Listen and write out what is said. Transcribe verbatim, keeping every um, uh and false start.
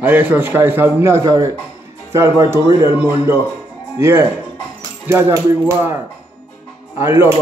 A Jesus Christ of Nazareth, Salvatore del Mundo. Yeah. Jah Jah bring war and love.